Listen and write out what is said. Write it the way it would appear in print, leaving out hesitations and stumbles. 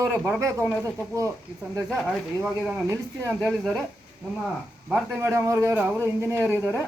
ಬರಬೇಕು ಅನ್ನೋದು ತಪ್ಪು ಈ ಸಂದೇಶ ಆಯಿತು. ಇವಾಗ ಇದನ್ನು ನಿಲ್ಲಿಸ್ತೀನಿ ಅಂತ ಹೇಳಿದ್ದಾರೆ ನಮ್ಮ ಭಾರತಿ ಮೇಡಮ್ ಅವ್ರಿಗೆ. ಅವರು ಇಂಜಿನಿಯರ್ ಇದ್ದಾರೆ.